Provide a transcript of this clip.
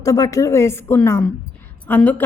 కొత్త బట్టలు వేసుకున్నాం. అందుకు.